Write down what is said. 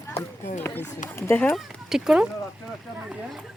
দেখাও, ঠিক করো।